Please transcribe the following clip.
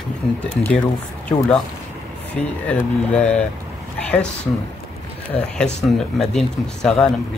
نديرو جولة في حصن مدينة مستغانم.